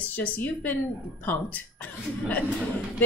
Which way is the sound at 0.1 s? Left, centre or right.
Left.